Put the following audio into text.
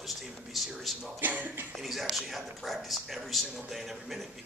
This team and be serious about playing. And he's actually had to practice every single day and every minute.